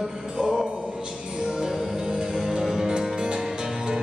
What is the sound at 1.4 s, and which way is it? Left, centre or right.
Music, centre.